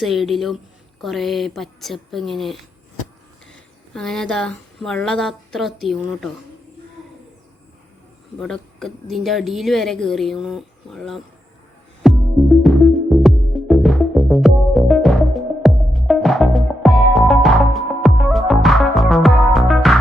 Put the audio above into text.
സൈഡിലും കുറേ പച്ചപ്പ് ഇങ്ങനെ. അങ്ങനെ അതാ വെള്ളം അത്ര എത്തിക്കണു കേട്ടോ. ഇവിടെ ഇതിന്റെ അടിയിൽ വരെ കയറിയണു വെള്ളം.